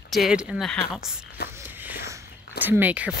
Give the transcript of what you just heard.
did in the house to make her